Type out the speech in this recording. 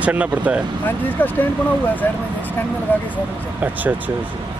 चढ़ना पड़ता है। हाँ जी, इसका स्टैंड बना हुआ है साइड में, स्टैंड में लगा के साइड में। अच्छा।